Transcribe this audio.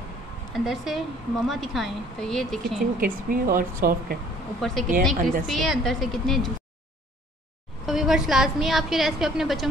अंदर से मम्मा दिखाएं तो ये देखें कितनी क्रिस्पी और सॉफ्ट है, ऊपर से कितने क्रिस्पी है, अंदर से कितने जूसी। तो व्यूअर्स लाजमी आप ये रेसिपी अपने बच्चों।